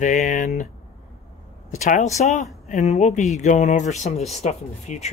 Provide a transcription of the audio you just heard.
Than the Tilesaw, and we'll be going over some of this stuff in the future.